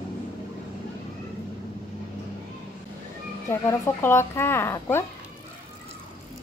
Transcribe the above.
E agora eu vou colocar a água.